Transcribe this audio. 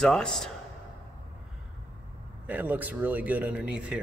Exhaust. It looks really good underneath here.